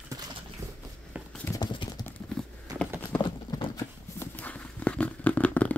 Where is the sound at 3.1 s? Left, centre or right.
Left.